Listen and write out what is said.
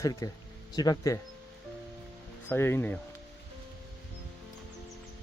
이렇게 집약대 쌓여 있네요.